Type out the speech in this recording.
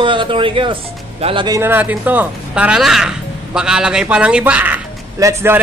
Mga Katronikers, lalagay na natin to. Tara na! Baka lagay pa ng iba. Let's do.